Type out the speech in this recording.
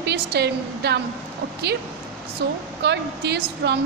Gram. Okay, so cut this from.